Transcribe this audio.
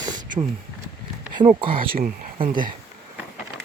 좀 해놓을까 지금 하는데.